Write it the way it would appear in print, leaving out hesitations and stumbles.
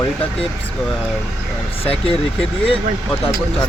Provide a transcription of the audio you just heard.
বডিটাকে স্যাকে রেখে দিয়ে তারপর।